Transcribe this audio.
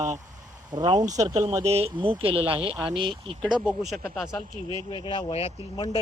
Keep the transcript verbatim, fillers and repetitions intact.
Round सर्कलमध्ये move केलेलं आहे आणि इकडं बघू शकत असाल की वेगवेगळ्या वयातील मंडळी.